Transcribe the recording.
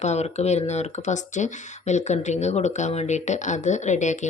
അപ്പോൾ അവർക്ക് വരുന്നവർക്ക് first welcome drink കൊടുക്കാൻ വേണ്ടിയിട്ട് അത് റെഡിയാക്കി.